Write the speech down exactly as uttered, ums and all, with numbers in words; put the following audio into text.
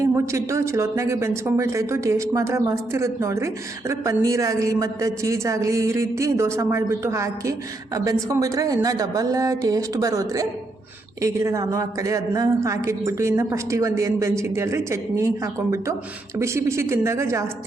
ಮುಚ್ಚಿಟ್ಟು ಚಲೋತ್ನಾಗೆ ಬೆನ್ಸ್ಕೊಂಡ್ಬಿಟ್ರಾಯ್ತು. ಟೇಸ್ಟ್ ಮಾತ್ರ ಮಸ್ತ್ ಇರುತ್ತೆ ನೋಡ್ರಿ. ಅಂದರೆ ಪನ್ನೀರ್ ಆಗಲಿ ಮತ್ತು ಚೀಸ್ ಆಗಲಿ ಈ ರೀತಿ ದೋಸೆ ಮಾಡಿಬಿಟ್ಟು ಹಾಕಿ ಬೆನ್ಸ್ಕೊಂಡ್ಬಿಟ್ರೆ ಇನ್ನೂ ಡಬಲ್ ಟೇಸ್ಟ್ ಬರೋದ್ರಿ. ಈಗಿದ್ರೆ ನಾನು ಆ ಕಡೆ ಅದನ್ನ ಹಾಕಿಟ್ಬಿಟ್ಟು ಇನ್ನು ಫಸ್ಟಿಗೆ ಒಂದು ಏನು ಬೆನ್ಸಿದ್ದೆ ಅಲ್ರಿ, ಚಟ್ನಿ ಹಾಕೊಂಡ್ಬಿಟ್ಟು ಬಿಸಿ ಬಿಸಿ ತಿಂದಾಗ ಜಾಸ್ತಿ.